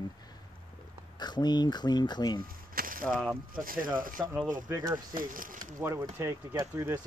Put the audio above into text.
Clean, clean, clean. Let's hit something a little bigger, see what it would take to get through this.